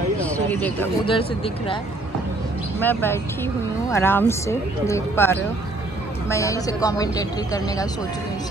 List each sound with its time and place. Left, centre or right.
0.2 s a sound: centre
1.0 s speech: centre
2.8 s speech: centre